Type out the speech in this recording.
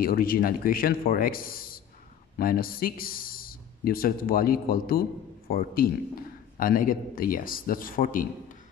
Original equation, 4x minus 6, the absolute value equal to 14. And I get, yes, that's 14.